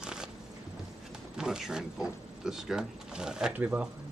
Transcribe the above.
I'm gonna try and bolt this guy. Activate Vial.